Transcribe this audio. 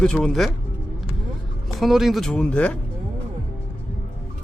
좋은데? 코너링도 좋은데?